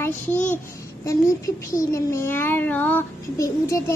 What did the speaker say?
ရှင်။သမီးဖေဖေနာမည်ကတော့ဖေဖေဦးတဲ့။